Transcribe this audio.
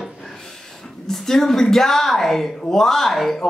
Stupid guy! Why?